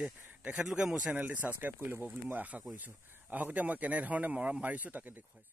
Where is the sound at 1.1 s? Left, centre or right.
Right.